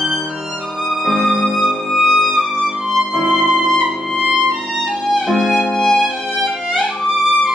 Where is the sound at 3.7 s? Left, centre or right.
Right.